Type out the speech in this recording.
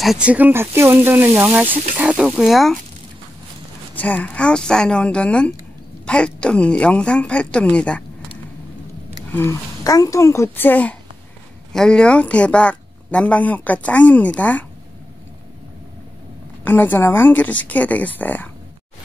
자, 지금 밖에 온도는 영하 14도고요. 자, 하우스 안의 온도는 8도, 영상 8도입니다. 깡통 고체 연료 대박 난방 효과 짱입니다. 그나저나 환기를 시켜야 되겠어요.